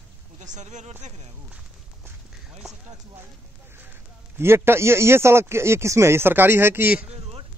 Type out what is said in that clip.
उधर सर्वे रोड देख रहे हैं, वो वहीं से टच हुआ। ये सड़क ये किसमें है? ये सरकारी है कि?